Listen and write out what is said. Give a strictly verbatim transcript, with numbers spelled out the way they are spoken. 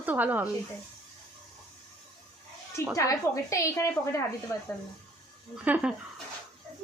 তো ভালো হবে। সেটাই। ঠিকঠাক। পকেটটা এইখানে, পকেটে হাত দিতে পারতাম না।